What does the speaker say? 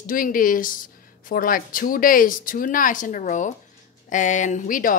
Doing this for like 2 days, 2 nights in a row, and we